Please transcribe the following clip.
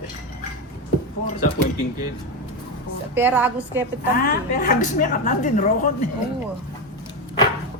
Sa point king kid. Peragus ke pitang. Ah, peragus me kat nandin rohon e. Oo.